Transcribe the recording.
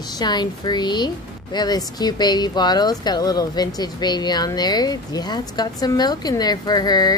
Shine Free. We have this cute baby bottle. It's got a little vintage baby on there. Yeah, it's got some milk in there for her.